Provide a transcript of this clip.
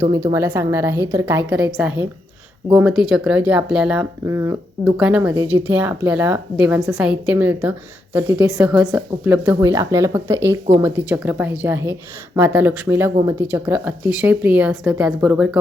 तो मी तुम्हाला सांगणार आहे. तर काय करायचं आहे, गोमती चक्र जे आपल्याला दुकानामध्ये जिथे आपल्याला देवांचं साहित्य मिळतं तर तिथे सहज उपलब्ध होईल. आपल्याला फक्त एक गोमती चक्र पाहिजे आहे. माता लक्ष्मीला गोमती चक्र अतिशय प्रिय असतं. त्याचबरोबर.